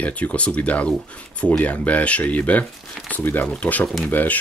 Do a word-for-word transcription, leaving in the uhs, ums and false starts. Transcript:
A szuvidáló fóliánk belsejébe, szuvidáló tasakunk belsejébe.